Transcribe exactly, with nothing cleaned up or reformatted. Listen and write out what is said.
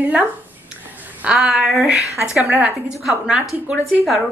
নিলাম। আর আজকে আমরা রাতে কিছু খাবো না ঠিক করেছি, কারণ।